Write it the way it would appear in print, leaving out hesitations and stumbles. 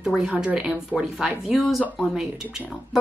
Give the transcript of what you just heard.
345 views on my YouTube channel. But